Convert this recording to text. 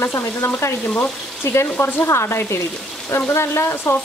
സമയത്ത് നമ്മൾ കഴിക്കുമ്പോൾ ചിക്കൻ കുറച്ച് ഹാർഡായിട്ടിരിക്കും. നമുക്ക് നല്ല സോഫ്റ്റ്.